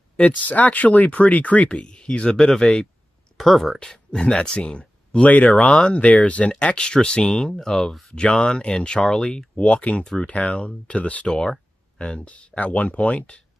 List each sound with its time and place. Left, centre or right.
0.5 s speech: left
1.7 s speech: left
3.3 s speech: centre
3.8 s speech: centre
6.6 s speech: left
11.2 s speech: centre
12.0 s speech: left